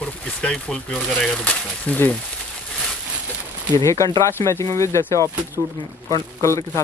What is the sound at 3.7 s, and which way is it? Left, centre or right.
Speech, left.